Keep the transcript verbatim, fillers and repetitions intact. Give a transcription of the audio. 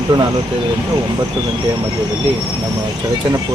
ಎಂಟು ನಲವತ್ತೈದರಿಂದ ಒಂಬತ್ತು ಗಂಟೆಯ ಮಧ್ಯದಲ್ಲಿ ನಮ್ಮ ಚಡಚಣ.